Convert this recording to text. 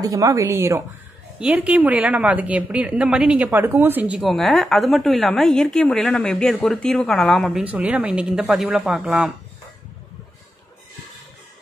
அதிகமாக வெளியேறும். இயற்கை முறையில் நம்ம அதுக்கு எப்படி இந்த மாதிரி நீங்கள் படுக்கவும் செஞ்சுக்கோங்க. அது மட்டும் இல்லாமல் இயற்கை முறையில் நம்ம எப்படி அதுக்கு ஒரு தீர்வு காணலாம் அப்படின்னு சொல்லி நம்ம இன்றைக்கி இந்த பதிவில் பார்க்கலாம்.